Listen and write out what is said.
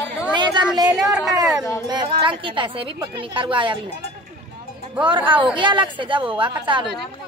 नहीं जब ले ले और मैं टंकी पैसे भी पटनी करवाया अभी ना बोर हो गया अलग से जब होगा का चालू।